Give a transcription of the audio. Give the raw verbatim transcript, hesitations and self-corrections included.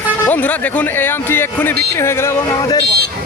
বন্ধুরা দেখুন, এই আমটি এক্ষুনি বিক্রি হয়ে গেল এবং আমাদের।